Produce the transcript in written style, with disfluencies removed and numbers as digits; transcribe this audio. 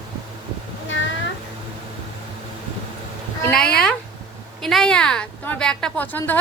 ইনাইয়া, ইনাইয়া, তোমার ব্যাগটা পছন্দ?